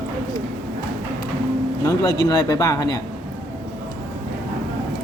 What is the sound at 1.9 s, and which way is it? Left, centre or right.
Speech, centre.